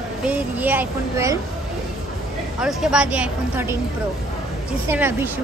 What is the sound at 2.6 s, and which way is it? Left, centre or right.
Speech, centre.